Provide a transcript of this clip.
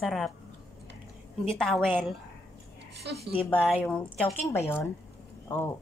Sarap. Hindi towel. 'Di ba? Yung Chowking ba 'yon? Oh.